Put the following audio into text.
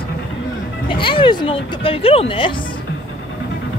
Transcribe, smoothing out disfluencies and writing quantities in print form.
The air is not very good on this.